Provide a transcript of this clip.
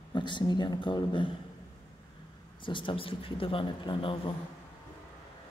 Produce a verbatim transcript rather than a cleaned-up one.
Maksymilian Kolbe został zlikwidowany planowo.